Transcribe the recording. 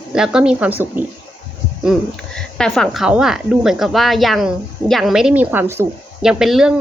แล้วก็มีความสุขดี แต่ฝั่งเขาอะดูเหมือนกับว่ายังไม่ได้มีความสุข ยังเป็นเรื่อง